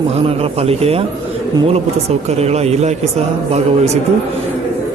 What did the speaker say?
ಮಹಾನಗರ ಪಾಲಿಕೆಯ ಮೂಲಭೂತ ಸೌಕರ್ಯಗಳ ಇಲಾಖೆ ಸಹ ಭಾಗವಹಿಸಿದ್ದು.